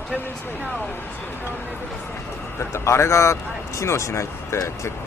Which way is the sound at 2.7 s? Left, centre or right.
Left.